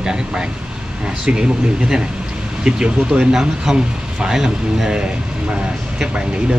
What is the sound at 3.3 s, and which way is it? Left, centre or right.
A man's voice, centre.